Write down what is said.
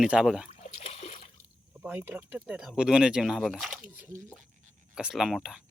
हा बघा. बाई, रक्तच नाही थांब. उदवण्याची चिमणा हा बघा, कसला मोठा.